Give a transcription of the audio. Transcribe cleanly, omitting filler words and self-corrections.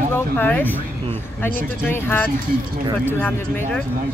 Go Paris. I need to train hard for 200 meters.